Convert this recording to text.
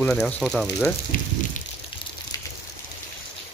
Bularni ham sotamiz.